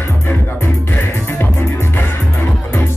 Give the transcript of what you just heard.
I'm headed out to the dance. About to get spicy in that buffalo.